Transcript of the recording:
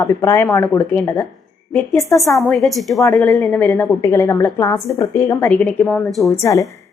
അഭിപ്രായമാണ് കൊടുക്കേണ്ടത്. വ്യത്യസ്ത സാമൂഹിക ചുറ്റുപാടുകളിൽ നിന്ന് വരുന്ന കുട്ടികളെ നമ്മൾ ക്ലാസ്സിൽ പ്രത്യേകം പരിഗണിക്കുമോ എന്ന് ചോദിച്ചാൽ